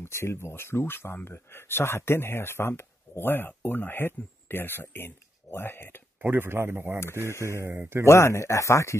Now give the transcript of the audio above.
Til vores fluesvampe, så har den her svamp rør under hatten. Det er altså en rørhat. Prøv lige at forklare det med rørene. Det er Rørene er faktisk